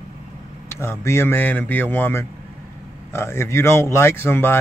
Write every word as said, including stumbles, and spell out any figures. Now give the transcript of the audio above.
Uh, be a man and be a woman. Uh, if you don't like somebody,